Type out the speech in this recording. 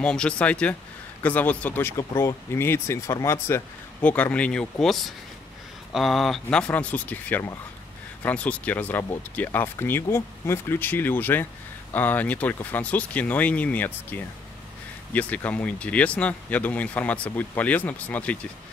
Самом же сайте козоводство.про имеется информация по кормлению коз на французских фермах, французские разработки. А в книгу мы включили уже не только французские, но и немецкие. Если кому интересно, я думаю, информация будет полезна. Посмотрите.